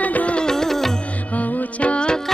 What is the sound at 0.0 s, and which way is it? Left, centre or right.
Music, left.